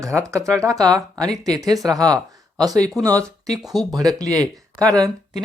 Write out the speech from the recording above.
घरात कचरा टाका आणि तेथेच राहा असं ऐकूनच ती खूप भडकली आहे, कारण तिने.